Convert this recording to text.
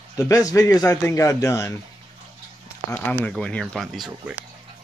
The best videos I think I've done, I'm going to go in here and find these real quick.